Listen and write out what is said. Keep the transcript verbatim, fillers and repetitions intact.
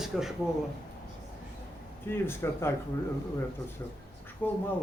Школа, Київська так, в- в это все. Школ мало.